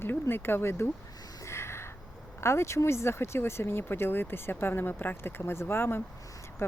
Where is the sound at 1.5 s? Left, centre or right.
Left.